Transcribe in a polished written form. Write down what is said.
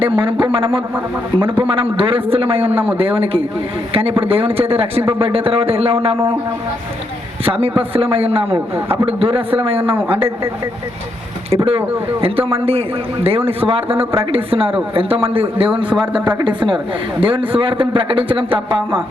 అంటే మునుపు మనం దూరస్థులమై ఉన్నాము దేవునికి. కానీ ఇప్పుడు దేవుని చేత రక్షింపబడ్డ తర్వాత ఎలా ఉన్నాము? సమీపస్థులమై ఉన్నాము. అప్పుడు దూరస్థులమై ఉన్నాము. అంటే ఇప్పుడు ఎంతోమంది దేవుని సువార్తను ప్రకటిస్తున్నారు, ఎంతోమంది దేవుని సువార్తను ప్రకటిస్తున్నారు. దేవుని సువార్తను ప్రకటించడం తప్ప?